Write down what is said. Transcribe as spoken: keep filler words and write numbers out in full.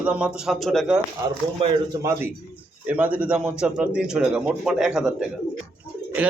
দাম মাত্র সাতশো টাকা। আর বোম্বাই এটা হচ্ছে মাদি, এই মাদির দাম হচ্ছে আপনার তিনশো টাকা, মোটমাট এক হাজার টাকা। এখানে।